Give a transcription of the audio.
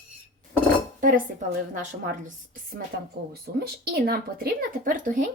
Пересипали в нашу марлю сметанкову суміш, і нам потрібно тепер тугенько.